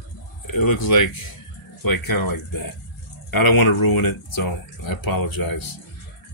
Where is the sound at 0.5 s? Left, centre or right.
Left.